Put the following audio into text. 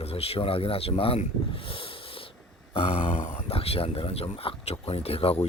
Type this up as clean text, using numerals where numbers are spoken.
그래서 시원하긴 하지만 낚시한 데는 좀 악조건이 돼가고.